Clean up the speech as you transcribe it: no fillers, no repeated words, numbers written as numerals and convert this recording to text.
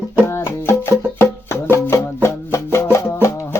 তারে ধন্য ধন্য।